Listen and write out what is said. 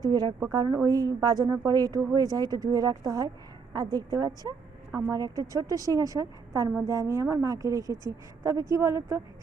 ধুয়ে রাখবো, কারণ ওই বাজানোর পরে এঁটো হয়ে যায়, এটা ধুয়ে রাখতে হয়। আর দেখতে পাচ্ছ আমার একটা ছোট্ট সিংহাসন, তার মধ্যে আমি আমার মাকে রেখেছি। তবে কি বলতো?